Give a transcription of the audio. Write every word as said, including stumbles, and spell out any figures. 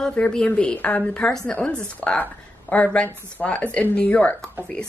Love Airbnb. Um, the person that owns this flat, or rents this flat, is in New York, obviously.